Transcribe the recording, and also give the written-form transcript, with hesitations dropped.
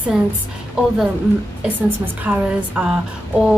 All the Essence mascaras are all